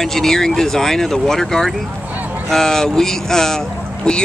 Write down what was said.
Engineering design of the water garden. We